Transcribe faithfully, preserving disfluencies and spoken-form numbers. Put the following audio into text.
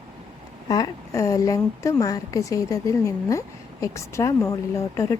ആ length mark ചെയ്തതിൽ നിന്ന് എക്സ്ട്രാ മുകളിലോട്ടൊരു.